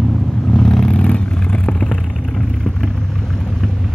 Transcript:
(no speech)